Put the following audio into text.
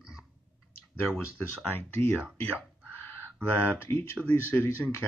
There was this idea, that each of these cities and